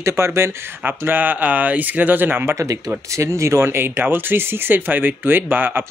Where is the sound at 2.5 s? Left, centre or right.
Right.